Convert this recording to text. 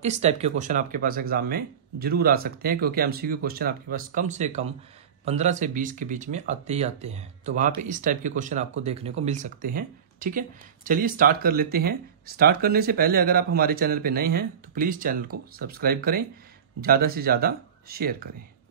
इस टाइप के क्वेश्चन आपके पास एग्जाम में जरूर आ सकते हैं, क्योंकि एमसीक्यू क्वेश्चन आपके पास कम से कम 15 से 20 के बीच में आते ही आते हैं, तो वहाँ पे इस टाइप के क्वेश्चन आपको देखने को मिल सकते हैं। ठीक है, चलिए स्टार्ट कर लेते हैं। स्टार्ट करने से पहले अगर आप हमारे चैनल पे नए हैं तो प्लीज़ चैनल को सब्सक्राइब करें, ज़्यादा से ज़्यादा शेयर करें।